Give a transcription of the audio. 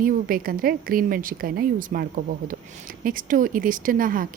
ನೀವು ಬೇಕಂದರೆ ಗ್ರೀನ್ ಮೆಣಸಿನ್ಕಾಯಿನ ಯೂಸ್ ಮಾಡ್ಕೋಬಹುದು. ನೆಕ್ಸ್ಟು ಇದಿಷ್ಟನ್ನು ಹಾಕಿ.